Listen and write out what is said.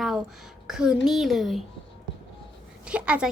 เราคือนี่เลย ที่อาจารย์